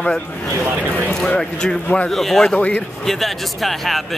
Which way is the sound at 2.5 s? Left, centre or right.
Left.